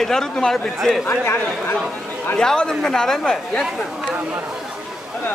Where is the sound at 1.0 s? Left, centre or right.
Left.